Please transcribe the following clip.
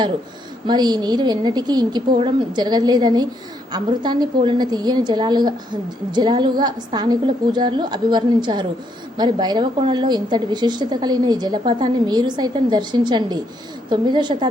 మరి ఈ నీరు ఎన్నటికీ ఇంకిపోవడం జరగలేదని అమృతాన్ని పోలిన తీయని జలాలుగా స్థానికుల పూజారులు అభివర్ణించారు. మరి భైరవకోనలో ఇంతటి విశిష్టత కలిగిన ఈ జలపాతాన్ని మీరు సైతం దర్శించండి. 9వ శతాబ్దం.